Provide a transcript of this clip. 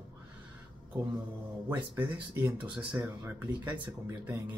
huéspedes y entonces se replica y se convierte en